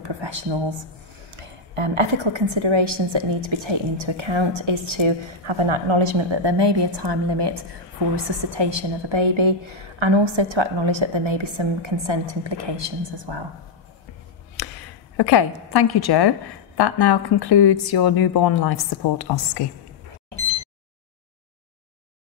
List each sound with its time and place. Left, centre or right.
0.0 s a woman's voice: right
8.5 s a woman's voice: right
15.1 s a woman's voice: left